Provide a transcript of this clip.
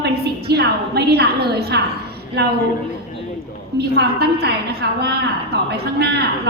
เป็นสิ่งที่เราไม่ได้ละเลยค่ะ เรา มีความตั้งใจนะคะว่าต่อไปข้างหน้า